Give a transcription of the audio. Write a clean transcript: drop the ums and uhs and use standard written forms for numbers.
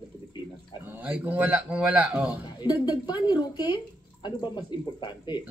Ng Pilipinas at Oh, ay kung wala, oh. Dagdag pa ni Roque, Ano ba mas importante?